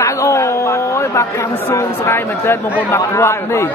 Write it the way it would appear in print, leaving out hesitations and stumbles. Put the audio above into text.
អូយបាទខាងស៊ូស្ដាយមែនទែនបងប្អូនបាទគ្រាប់នេះ។